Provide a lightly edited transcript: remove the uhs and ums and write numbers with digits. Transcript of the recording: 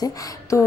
তো।